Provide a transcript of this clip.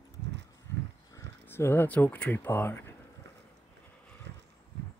So that's Oak Tree Park.